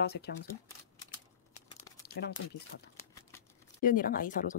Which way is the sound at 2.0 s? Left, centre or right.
Left.